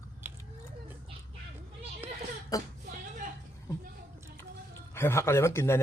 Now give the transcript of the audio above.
ให้ผักอะไรมากินได้